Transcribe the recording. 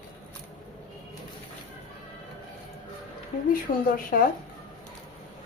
খুবই সুন্দর স্বাদ।